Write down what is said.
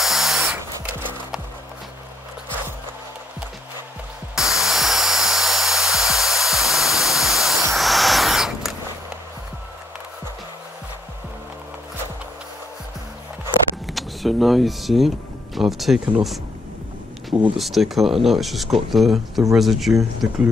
So now you see I've taken off all the sticker and now it's just got the residue, the glue.